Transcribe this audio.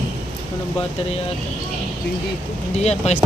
Walang battery yata. Hindi ito. Hindi yan, pang.